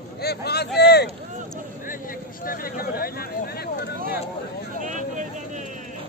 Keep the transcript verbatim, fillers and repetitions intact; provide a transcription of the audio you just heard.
Ey Fazik!